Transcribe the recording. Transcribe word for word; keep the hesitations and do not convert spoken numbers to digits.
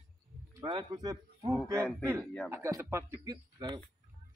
Bagusnya Bougainville. Iya, Mas. Agak cepat dikit.